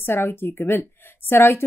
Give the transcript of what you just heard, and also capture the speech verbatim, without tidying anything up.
ሰራዊት እዩ ክብል ሰራዊቱ።